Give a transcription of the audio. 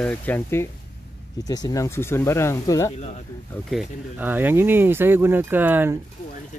Cantik, kita senang susun barang, betul tak? Okey. Yang ini saya gunakan.